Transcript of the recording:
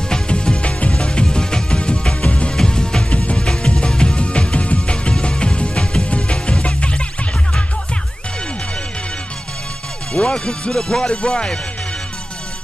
Welcome to the party vibe.